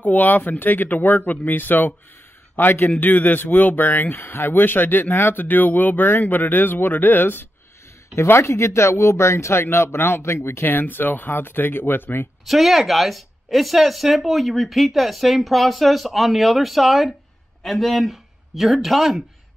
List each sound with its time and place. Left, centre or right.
0.0 s speech: left
8.2 s speech: left
12.4 s speech: centre